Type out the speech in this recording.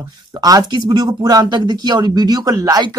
तो आज की इस वीडियो को पूरा अंत तक देखिए और वीडियो को लाइक।